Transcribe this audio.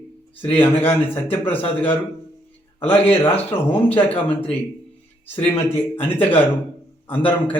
శ్రీ అనగాని సత్యప్రసాద్ గారు, అలాగే రాష్ట్ర హోంశాఖ మంత్రి శ్రీమతి అనిత గారు అందరం.